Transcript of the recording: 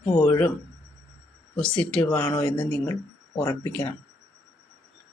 എപ്പോഴും പോസിറ്റീവാണോ എന്ന് നിങ്ങൾ ഉറപ്പിക്കണം.